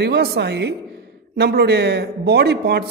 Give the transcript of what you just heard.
Reverse ஆகி நம்மளுடைய body parts.